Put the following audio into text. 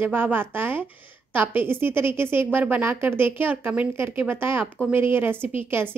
लाजवाब आता है। तो आप इसी तरीके से एक बार बना कर देखें और कमेंट करके बताएं आपको मेरी ये रेसिपी कैसी।